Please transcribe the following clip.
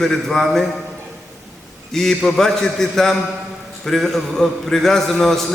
Перед вами і побачити там прив'язаного.